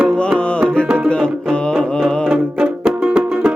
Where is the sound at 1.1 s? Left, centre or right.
Centre.